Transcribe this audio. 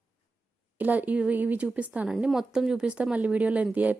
ఇలా ఇవి చూపిస్తానండి. మొత్తం చూపిస్తే మళ్ళీ వీడియోలో ఎంత.